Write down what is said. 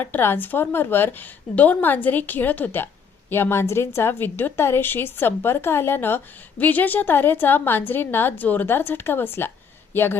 ट्रान्सफॉर्मरवर दोन मांजरी खेळत होत्या. या मांजरींचा विद्युत तारेशी संपर्क आल्यानं विजेच्या तारेचा मांजरींना जोरदार झटका बसला. या.